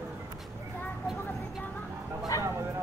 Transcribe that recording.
¿Cómo que se llama? La matamos de una.